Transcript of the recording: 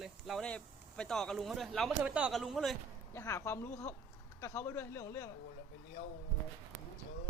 เลยเราได้ไปต่อกับลุงเขาด้วย เราไม่เคยไปต่อกับลุงเขาเลยอย่าหาความรู้เขากับเขาไปด้วยเรื่องของเรื่องอะ โอ้แล้วไปเลี้ยว ยูเทิร์น